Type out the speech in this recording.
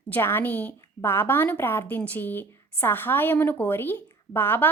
Johnny బాబాను ప్రార్థించి సహాయమును కోరి బాబా.